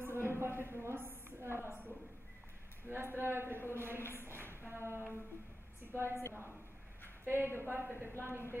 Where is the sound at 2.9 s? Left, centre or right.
Right.